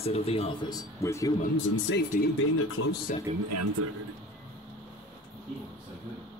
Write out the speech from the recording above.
Of the office, with humans and safety being a close second and third. The keyboard's so good.